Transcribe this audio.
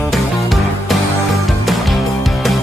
(no speech)